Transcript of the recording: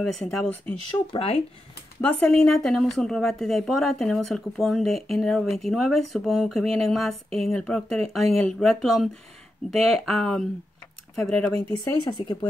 Centavos en ShopRite. Vaselina, tenemos un rebate de Ibotta, tenemos el cupón de enero 29. Supongo que vienen más en el Procter, en el Red Plum de febrero 26, así que pueden.